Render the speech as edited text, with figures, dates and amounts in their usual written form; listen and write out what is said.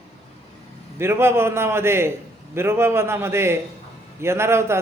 बिरोबा भवनामध्ये येणार आहोत.